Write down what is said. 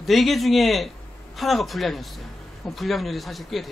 4개 중에 하나가 불량이었어요. 그럼 불량률이 사실 꽤 돼요.